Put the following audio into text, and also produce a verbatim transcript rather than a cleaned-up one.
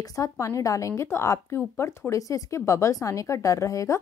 एक साथ पानी डालेंगे तो आपके ऊपर थोड़े से इसके बबल्स आने का डर रहेगा।